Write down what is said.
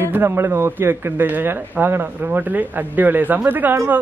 ഇത് നമ്മൾ നോക്കി വെക്കണ്ട, ഞാൻ വാങ്ങണം. റിമോട്ടിൽ അടിപൊളി സംഭവം. ഇത് കാണുമ്പോൾ.